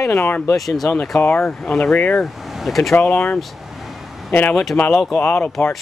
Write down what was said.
Trailing arm bushings on the car, on the rear, the control arms, and I went to my local auto parts